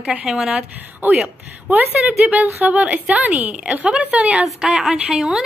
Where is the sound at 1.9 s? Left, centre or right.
Right.